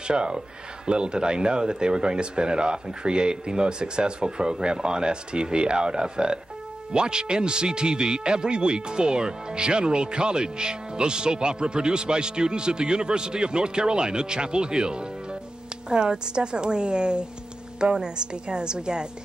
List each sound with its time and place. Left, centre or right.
0.1 s speech: right